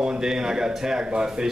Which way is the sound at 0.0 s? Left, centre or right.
Centre.